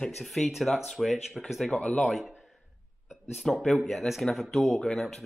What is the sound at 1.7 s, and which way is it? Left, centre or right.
Speech, left.